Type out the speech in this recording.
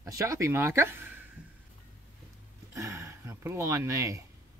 A Sharpie marker. I'll put a line there.